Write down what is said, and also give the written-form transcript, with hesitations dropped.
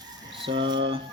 So.